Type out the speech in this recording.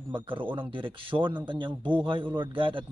Magkaroon ng direksyon ng kanyang buhay, O Lord God, at